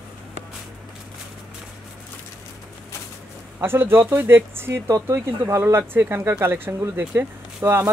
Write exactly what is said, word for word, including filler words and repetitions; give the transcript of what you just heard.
আসলে যতই দেখছি ততই কিন্তু ভালো লাগছে এখানকার কালেকশনগুলো দেখে। তো আমার।